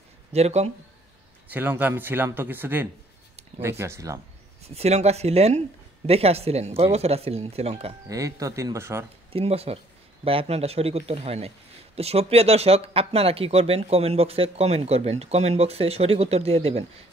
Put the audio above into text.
যেরকম শ্রীলঙ্কা আমি ছিলাম তো কিছুদিন, দেখে আসছিলাম। শ্রীলঙ্কা ছিলেন, দেখে আসছিলেন। কয় বছর আসছিলেন শ্রীলঙ্কা? এই তো 3 বছর। 3 বছর। ভাই আপনারটা সঠিক উত্তর হয় নাই। তো সুপ্রিয় দর্শক, আপনারা কি করবেন, কমেন্ট বক্সে কমেন্ট করবেন, কমেন্ট বক্সে সঠিক উত্তর দিয়ে দেবেন।